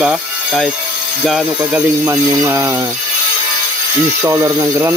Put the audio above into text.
Kahit gaano kagaling man yung installer ng.